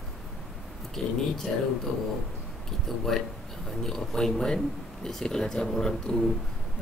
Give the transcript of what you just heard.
Okey, ini cara untuk kita buat new appointment. Let's say kalau macam orang tu.